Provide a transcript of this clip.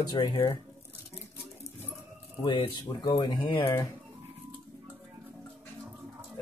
Right here, which would go in here.